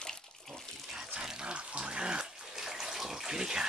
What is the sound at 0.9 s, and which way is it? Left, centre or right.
Speech, centre.